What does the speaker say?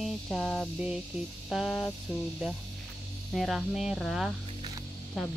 Cabai kita sudah merah-merah. Cabai.